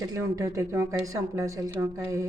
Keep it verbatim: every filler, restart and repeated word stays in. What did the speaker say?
लिहून ठेवते किंवा काही संपलं असेल किंवा काही.